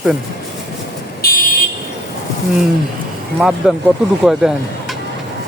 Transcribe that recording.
মাপ দেন কতটুকু হয় দেখেন।